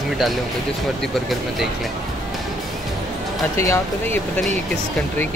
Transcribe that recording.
डाले होंगे, जिस मर्जी बर्गर में देख लें। अच्छा, यहाँ पे ना ये पता नहीं ये किस कंट्री।